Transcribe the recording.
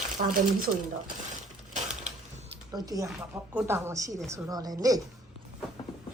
သားသမီးဆိုရင်တော့ လုပ်ကြည့်ရမှာပေါ့။ ကိုယ့်တာဝန်ရှိတယ်ဆိုတော့လေလေ။